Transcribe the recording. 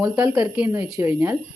മോൽത്താൽ കർക്കെ എന്ന് വെച്ച് കഴിഞ്ഞാൽ